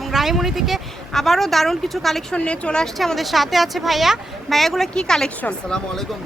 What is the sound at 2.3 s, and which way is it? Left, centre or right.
Speech, centre.